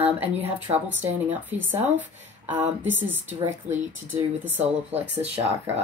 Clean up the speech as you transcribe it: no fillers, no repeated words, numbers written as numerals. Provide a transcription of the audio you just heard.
And you have trouble standing up for yourself, this is directly to do with the solar plexus chakra.